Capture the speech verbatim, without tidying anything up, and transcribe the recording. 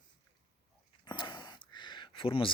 Форма.